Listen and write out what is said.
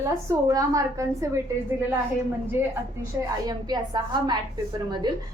16 मार्कांचे weightage दिलेलं आहे, म्हणजे अतिशय IMP असा हा मॅट पेपरमधील.